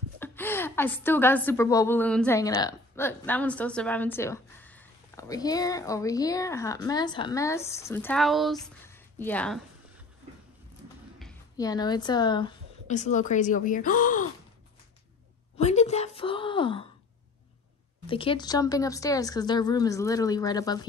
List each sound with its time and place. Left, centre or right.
0.2 s a woman's voice: centre
11.5 s speech: centre
15.5 s speech: left
18.0 s a woman's voice: centre